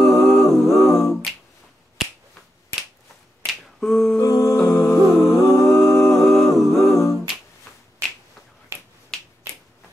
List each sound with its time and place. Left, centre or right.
0.0 s a capella: centre
3.4 s finger snapping: centre
4.2 s music: left
4.6 s music: centre
5.7 s a capella: centre
8.7 s finger snapping: right
9.1 s finger snapping: centre